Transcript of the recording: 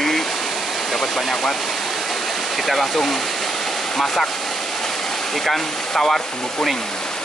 Dapat banyak banget. Kita langsung masak ikan tawar bumbu kuning.